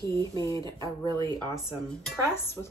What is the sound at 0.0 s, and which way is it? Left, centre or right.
Speech, centre.